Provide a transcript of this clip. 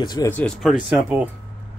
It's pretty simple.